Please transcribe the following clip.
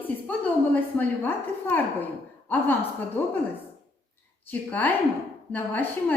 Сподобалось малювати фарбою. А вам сподобалось? Чекаємо на ваші малюнки.